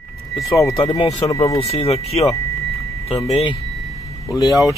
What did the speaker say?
Pessoal, vou estar demonstrando para vocês aqui, ó, também o layout.